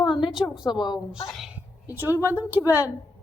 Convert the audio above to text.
Ne çabuk sabah olmuş. Hiç uyumadım ki ben.